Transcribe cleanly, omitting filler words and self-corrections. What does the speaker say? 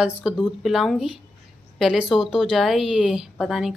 इसको दूध पिलाऊंगी, पहले सो तो जाए ये, पता नहीं।